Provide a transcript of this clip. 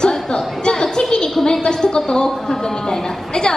ちょっとチェキにコメント一言多く書くみたいな。じゃあ。